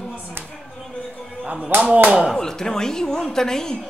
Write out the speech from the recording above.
Vamos, vamos. Los tenemos ahí, weón, están ahí.